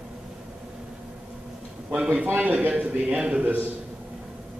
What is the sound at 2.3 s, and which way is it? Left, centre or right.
Speech, right.